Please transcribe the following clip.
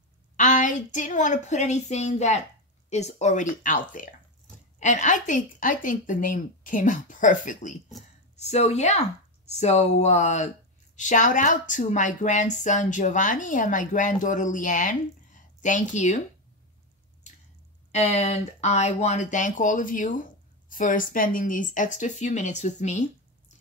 I didn't want to put anything that is already out there. And I think the name came out perfectly. So yeah. So shout out to my grandson Giovanni and my granddaughter Leanne. Thank you. And I want to thank all of you for spending these extra few minutes with me.